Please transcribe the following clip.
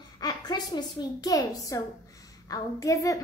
At Christmas we give, so I'll give it.